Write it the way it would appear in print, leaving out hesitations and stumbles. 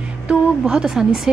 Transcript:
तो बहुत आसानी से।